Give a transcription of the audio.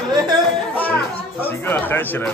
几个嗨起来。